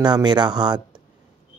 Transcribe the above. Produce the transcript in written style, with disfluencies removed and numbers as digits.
ना मेरा हाथ।